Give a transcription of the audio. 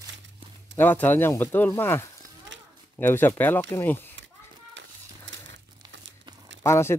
Lewat jalan yang betul mah. Nggak bisa belok ini. Panas.